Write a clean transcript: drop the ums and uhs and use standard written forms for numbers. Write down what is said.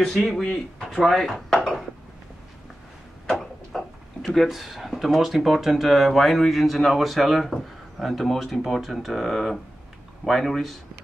You see, we try to get the most important wine regions in our cellar and the most important wineries.